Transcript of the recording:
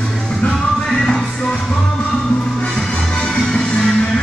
No me visto como tú. Si me